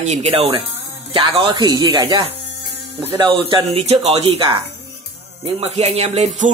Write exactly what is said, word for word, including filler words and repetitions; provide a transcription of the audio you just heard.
Nhìn cái đầu này, chả có khỉ gì cả nhá. Một cái đầu trần thì chưa có gì cả. Nhưng mà khi anh em lên full.